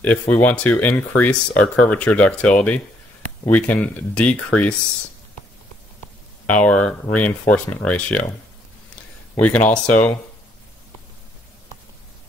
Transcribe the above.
If we want to increase our curvature ductility, we can decrease our reinforcement ratio. We can also